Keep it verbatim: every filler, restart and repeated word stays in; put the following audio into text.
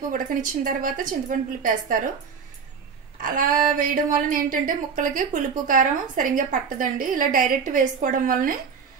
ఉడకనిచ్చిన తర్వాత చింతపండు పులుపు వేస్తారు. అలా వేయడం వలన ఏంటంటే ముక్కలకి పులుపు కారం సరిగ్గా పట్టదండి. ఇలా డైరెక్ట్ వేసుకోవడం వలనే.